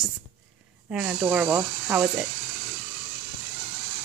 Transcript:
They're adorable. How is it?